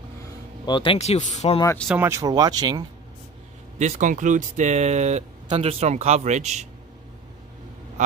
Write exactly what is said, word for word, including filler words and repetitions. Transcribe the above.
Well, thank you for much, so much for watching. This concludes the thunderstorm coverage.